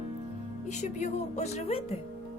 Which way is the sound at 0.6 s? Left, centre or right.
Centre.